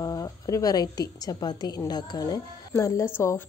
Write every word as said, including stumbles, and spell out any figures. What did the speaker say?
ഒരു വെറൈറ്റി ചപ്പാത്തി ഉണ്ടാക്കുകയാണ്. നല്ല സോഫ്റ്റ്.